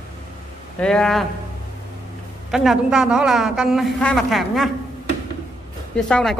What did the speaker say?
Thì căn nhà chúng ta nó là căn hai mặt hẻm nhá. Phía sau này.